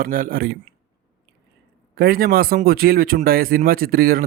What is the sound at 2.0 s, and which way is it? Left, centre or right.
Speech, right.